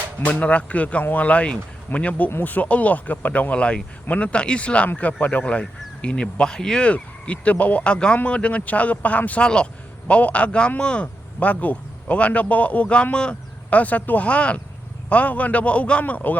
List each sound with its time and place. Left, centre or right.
0.3 s speech: left
9.4 s speech: centre
13.7 s speech: left